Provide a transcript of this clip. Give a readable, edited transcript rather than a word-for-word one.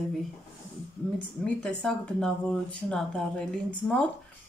Մի տեսակ բնավորություն ա դառել ինձ մոտ։